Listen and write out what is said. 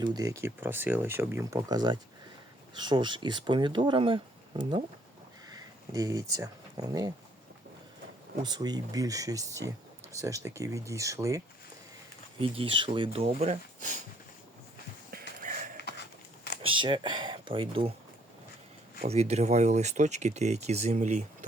Люди, які просили, щоб їм показати, що ж із помідорами. Ну, дивіться, вони у своїй більшості все ж таки відійшли. Відійшли добре. Ще пройду, повідриваю листочки, ті, які землі.